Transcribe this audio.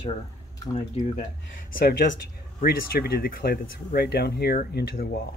When I do that. So I've just redistributed the clay that's right down here into the wall.